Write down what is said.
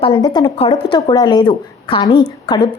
చెప్పాలంటే తన కడుపుతో కూడా లేదు, కానీ కడుపు.